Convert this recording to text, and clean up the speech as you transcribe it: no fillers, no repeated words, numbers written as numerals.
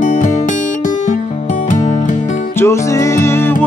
Josie.